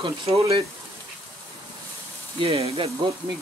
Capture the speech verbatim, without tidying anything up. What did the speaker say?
Control it. Yeah, I got goat meat.